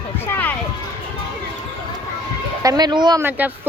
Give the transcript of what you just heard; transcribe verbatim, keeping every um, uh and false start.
ใช่ แต่ไม่รู้ว่ามันจะ